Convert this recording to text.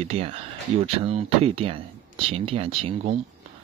殿，又称退殿、寝殿、寝宫。